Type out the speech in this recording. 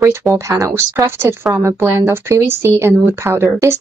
Brick wall panels, crafted from a blend of PVC and wood powder. This